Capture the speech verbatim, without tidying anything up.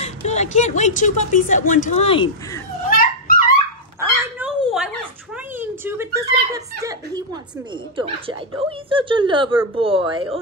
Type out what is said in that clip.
I can't weigh two puppies at one time. I know, I was trying to, but this one kept step. He wants me, don't you? I know he's such a lover boy. Oh.